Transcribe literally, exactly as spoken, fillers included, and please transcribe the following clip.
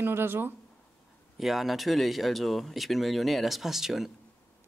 Oder so? Ja, natürlich. Also, ich bin Millionär, das passt schon.